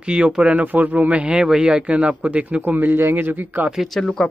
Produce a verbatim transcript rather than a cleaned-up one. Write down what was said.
कि Oppo Reno four Pro में है वही आइकन आपको देखने को मिल जाएंगे, जो कि काफ़ी अच्छा लुक।